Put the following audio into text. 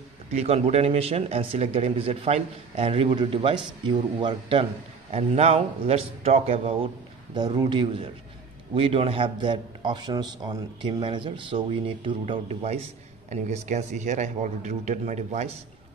Click on boot animation and select that MTZ file and reboot your device. Your work done. And now let's talk about the root user. We don't have that options on ThemeManager, so we need to root our device. And you guys can see here I have already rooted my device.